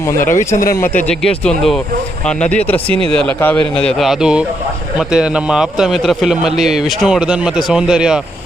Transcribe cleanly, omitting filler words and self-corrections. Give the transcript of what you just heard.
ಒಂದು ರವಿಚಂದ್ರನ್ ಮತ್ತು ಜಗ್ಗೇಶ್ದು ಒಂದು ಆ ನದಿ ಹತ್ರ ಸೀನ್ ಇದೆ ಅಲ್ಲ, ಕಾವೇರಿ ನದಿ ಹತ್ರ ಅದು. ಮತ್ತು ನಮ್ಮ ಆಪ್ತ ಮಿತ್ರ ಫಿಲಮಲ್ಲಿ ವಿಷ್ಣುವರ್ಧನ್ ಮತ್ತು ಸೌಂದರ್ಯ.